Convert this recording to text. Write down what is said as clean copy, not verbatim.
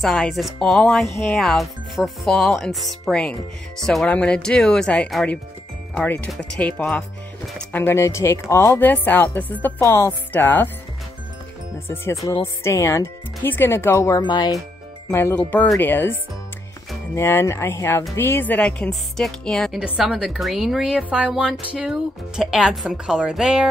Size is all I have for fall and spring. So what I'm going to do is I already took the tape off. I'm going to take all this out. This is the fall stuff. This is his little stand. He's going to go where my little bird is. And then I have these that I can stick in into some of the greenery if I want to add some color there.